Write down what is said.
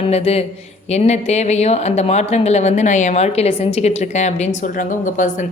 பண்ணுது, என்ன தேவையோ அந்த மாற்றங்களை வந்து நான் என் வாழ்க்கையில் செஞ்சுக்கிட்டு இருக்கேன் அப்படின்னு சொல்கிறாங்க உங்கள் பர்சன்.